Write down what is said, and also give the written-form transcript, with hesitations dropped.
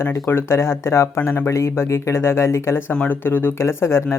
ಮಾತನಾಡಿಕೊಳ್ಳುತ್ತಾರೆ. ಹತ್ತಿರ ಅಪ್ಪಣ್ಣನ ಬಳಿ ಈ ಬಗ್ಗೆ ಕೇಳಿದಾಗ ಅಲ್ಲಿ ಕೆಲಸ ಮಾಡುತ್ತಿರುವುದು ಕೆಲಸಗಾರನಲ್ಲ.